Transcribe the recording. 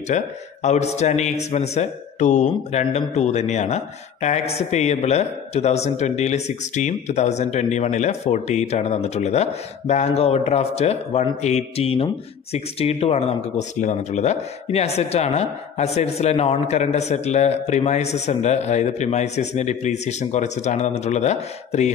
Outstanding expense 2ഉം രണ്ടും 2 തന്നെയാണ്. Tax payable 2020-ൽ 60ഉം 2021-ൽ 48 ആണ് തന്നിട്ടുള്ളത്. Bank over draft 118ഉം 62 ആണ് നമുക്ക് ക്വസ്റ്റിനിൽ തന്നിട്ടുള്ളത്. ഇനി അസറ്റാണ്. അസറ്റ്സിലെ നോൺ കറണ്ട് അസറ്റിൽ പ്രിമൈസസ് ഉണ്ട്. അതായത് പ്രിമൈസസിന് ഡിപ്രീസിയേഷൻ കുറച്ചിട്ടാണ് തന്നിട്ടുള്ളത്. ത്രീ.